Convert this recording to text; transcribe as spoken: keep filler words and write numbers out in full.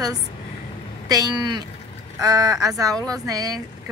Tem uh, as aulas, né, que